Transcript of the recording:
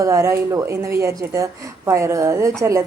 ഉപകാരമായല്ലോ എന്ന് വിചാരിച്ചിട്ട് പയർ അത് ചില.